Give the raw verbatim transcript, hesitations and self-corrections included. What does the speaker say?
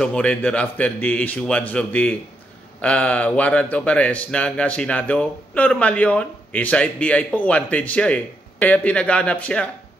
Sumurrender after the issuance of the uh, warrant of arrest ng uh, Senado. Normal yon. Eh, sa F B I po, wanted siya eh. Kaya pinaghanap siya.